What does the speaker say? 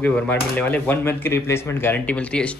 भरमार मिलने वाले, 1 मंथ की रिप्लेसमेंट गारंटी मिलती है।